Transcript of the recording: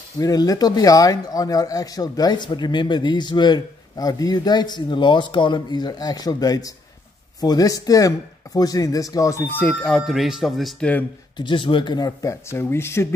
We're a little behind on our actual dates, but remember these were our due dates. In the last column is our actual dates for this term. Fortunately, in this class, we've set out the rest of this term to just work on our PAT. So we should be